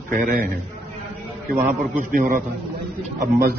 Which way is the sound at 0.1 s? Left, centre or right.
Right.